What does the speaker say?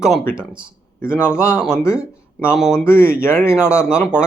Incompetence. இதனால தான் வந்து நாம் வந்து ஏழை நாடாக இருந்தாலும் பண.